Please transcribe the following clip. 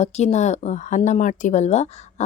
ಅಕ್ಕಿನ ಅನ್ನ ಮಾಡ್ತೀವಲ್ವ.